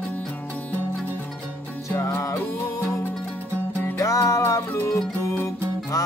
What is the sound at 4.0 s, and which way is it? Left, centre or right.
Music, left.